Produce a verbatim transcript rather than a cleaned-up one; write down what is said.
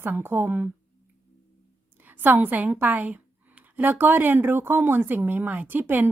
สังคม ส่องแสงไป แล้วก็เรียนรู้ข้อมูลสิ่งใหม่ ๆ ที่เป็น